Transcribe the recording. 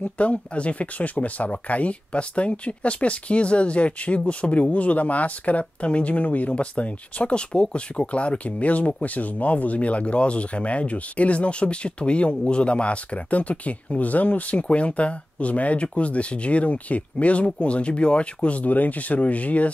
Então, as infecções começaram a cair bastante e as pesquisas e artigos sobre o uso da máscara também diminuíram bastante. Só que aos poucos ficou claro que mesmo com esses novos e milagrosos remédios, eles não substituíam o uso da máscara. Tanto que, nos anos 50, os médicos decidiram que, mesmo com os antibióticos durante cirurgias,